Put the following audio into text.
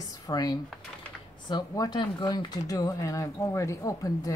Frame. So what I'm going to do, and I've already opened